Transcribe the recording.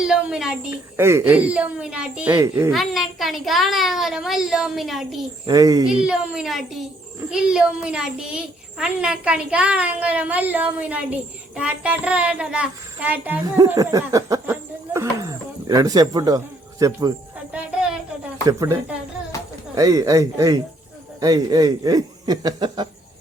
ഇല്ലുമിനാട്ടി. ഏയ്, ഏയ്. ഇല്ലുമിനാട്ടി. ഏയ്, ഏയ്. അണ്ണക്കണി കാണാൻ ഇല്ലുമിനാട്ടി. ഏയ്. ഇല്ലുമിനാട്ടി, ഇല്ലുമിനാട്ടി, അണ്ണക്കണി കാണാൻ ഇല്ലുമിനാട്ടി. ടാ ടാ ടാ ടാ ടാ ടാ ടാ. രണ്ട് സ്റ്റെപ്പ് ഇട്ടോ, സ്റ്റെപ്പ്. സ്റ്റെപ്പ് ഇട്ട്. ഏയ് ഏയ് ഏയ് ഏയ് ഏയ് ഏയ്.